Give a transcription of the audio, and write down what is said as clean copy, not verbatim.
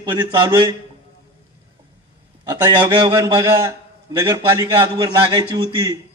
पणे चालू आहे. आता योगायोगान बघा, नगरपालिका अगोदर लागायची होती.